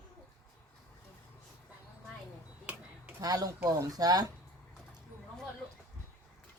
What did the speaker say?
ตั้งไว้เนี่ยสิตีหา พาลงป่องซะ ลุงลงรถลูก